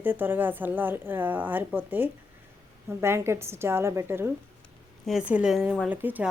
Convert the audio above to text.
త్వరగా ఆరిపోతాయి. బ్లాంకెట్స్ చాలా better. AC లేని వాళ్ళకి.